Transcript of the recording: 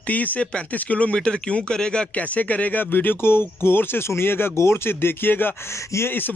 30 से 35 किलोमीटर क्यों करेगा, कैसे करेगा, वीडियो को गौर से सुनिएगा, गौर से देखिएगा। ये इस।